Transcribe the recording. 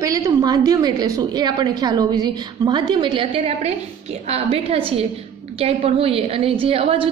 પહેલે તો માધ્યમ એટલે શું એ આપણને ખ્યાલ હોવી જોઈએ. માધ્યમ એટલે અત્યારે આપણે બેઠા છીએ, ક્યાંય પણ હોઈએ અને જે અવાજ.